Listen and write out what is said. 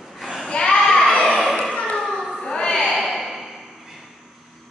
Yes. Good.